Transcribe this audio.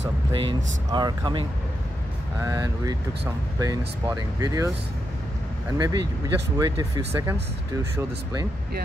Some planes are coming and we took some plane spotting videos, and maybe we just wait a few seconds to show this plane.